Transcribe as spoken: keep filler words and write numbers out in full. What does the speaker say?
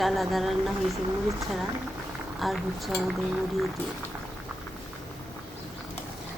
আলাদা রান্না হয়েছে মরিচ ছাড়া, আর হচ্ছে আমাদের মুড়ি দিয়ে।